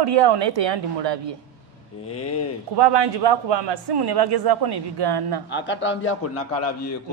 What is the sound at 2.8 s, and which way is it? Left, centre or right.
A man's voice, right.